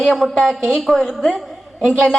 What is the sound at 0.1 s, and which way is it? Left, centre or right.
A woman's voice, centre.